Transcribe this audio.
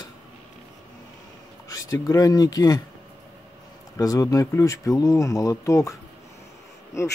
Шестигранники, разводной ключ, пилу, молоток. В